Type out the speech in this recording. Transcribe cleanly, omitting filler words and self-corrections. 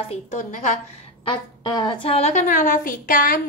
ศีตุลนะคะ ชาวลัคนาราศีกัน